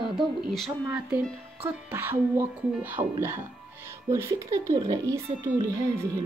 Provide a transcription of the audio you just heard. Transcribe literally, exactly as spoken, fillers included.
ضوء شمعة قد تحوقوا حولها. والفكرة الرئيسة لهذه.